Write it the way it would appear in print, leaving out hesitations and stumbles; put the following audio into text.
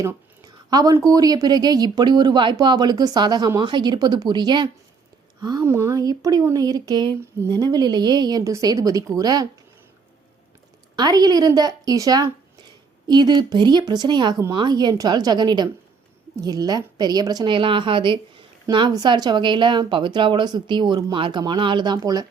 அவன் கூறிய பிறகே இப்படி ஒரு வாய்ப்பு அவளுக்கு சாதகமாக இருப்பது புரிய, ஆமா இப்படி ஒன்று இருக்கே, நினைவிலேயே என்று சேதுபதி கூற, அருகில் இருந்த ஈஷா, இது பெரிய பிரச்சனையாகுமா என்றாள் ஜெகனிடம். இல்லை, பெரிய பிரச்சனையெல்லாம் ஆகாது. நான் விசாரித்த வகையில் பவித்ராவோட சுற்றி ஒரு மார்க்கமான ஆளு தான் போல.